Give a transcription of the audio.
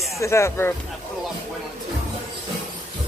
Sit up, bro. I put a lot of weight on it too.